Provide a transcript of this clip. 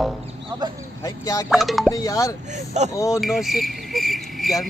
अब भाई क्या किया तुमने यार? ओ नो शिट यार।